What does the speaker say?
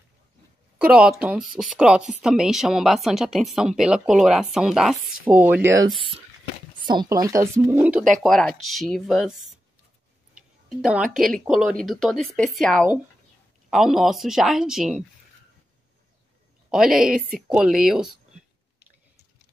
Crótons, os crótons também chamam bastante atenção pela coloração das folhas. São plantas muito decorativas, que dão aquele colorido todo especial ao nosso jardim. Olha esse coleus.